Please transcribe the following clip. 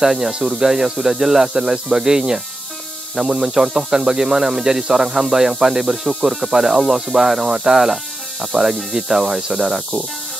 Surganya sudah jelas dan lain sebagainya. Namun mencontohkan bagaimana menjadi seorang hamba yang pandai bersyukur kepada Allah Subhanahu wa taala. Apalagi kita, wahai saudaraku.